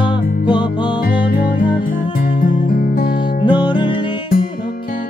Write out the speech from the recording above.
바꿔버려야 해. 너를 이렇게.